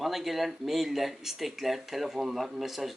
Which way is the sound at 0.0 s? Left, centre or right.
Centre.